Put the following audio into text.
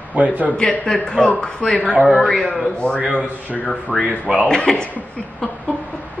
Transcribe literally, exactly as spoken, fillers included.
Wait, so get the Coke flavored are Oreos. The Oreos sugar-free as well? I don't know.